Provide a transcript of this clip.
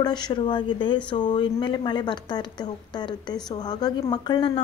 ಕೂಡ ಶುರುವಾಗಿದೆ. ಸೊ ಇನ್ಮೇಲೆ ಮಳೆ ಬರ್ತಾ ಇರುತ್ತೆ, ಹೋಗ್ತಾ ಇರುತ್ತೆ. ಸೊ ಹಾಗಾಗಿ ಮಕ್ಕಳನ್ನ.